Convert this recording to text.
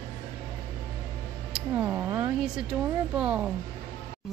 Aw, he's adorable.